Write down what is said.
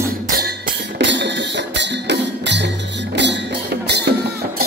(no speech)